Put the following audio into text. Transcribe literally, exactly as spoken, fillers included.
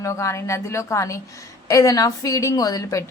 కానీ నదిలో కానీ ఏదైనా ఫీడింగ్ వదిలిపెట్టు.